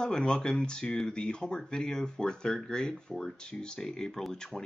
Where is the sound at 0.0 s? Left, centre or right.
Centre.